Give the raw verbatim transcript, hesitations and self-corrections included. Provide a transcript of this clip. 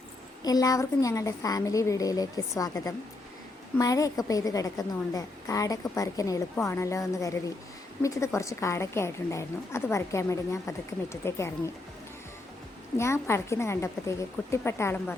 എല്ലാവർക്കും ഞങ്ങളുടെ ഫാമിലി വീഡിയോയിലേക്ക് സ്വാഗതം. മഴയൊക്കെ പെയ്ത് കിടക്കുന്നതുകൊണ്ട് കാടൊക്കെ പറിക്കാൻ എളുപ്പമാണല്ലോ എന്ന് കരുതി മുറ്റത്ത് കുറച്ച് കാടൊക്കെ ആയിട്ടുണ്ടായിരുന്നു. അത് പറിക്കാൻ വേണ്ടി ഞാൻ പതുക്കെ മുറ്റത്തേക്ക് ഇറങ്ങി. ഞാൻ പറിക്കുന്ന കണ്ടപ്പോഴത്തേക്ക് കുട്ടിപ്പട്ടാളം പറഞ്ഞു.